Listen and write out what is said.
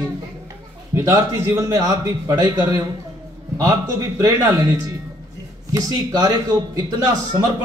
विद्यार्थी जीवन में आप भी पढ़ाई कर रहे हो, आपको भी प्रेरणा लेनी चाहिए। किसी कार्य को इतना समर्पण।